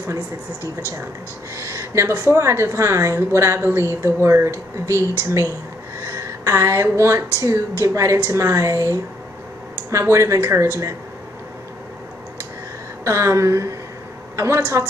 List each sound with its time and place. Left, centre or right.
1.6 s a woman's voice: right
13.0 s a woman's voice: right